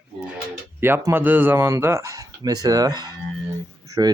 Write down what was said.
Yapmadığı zaman da mesela şöyle.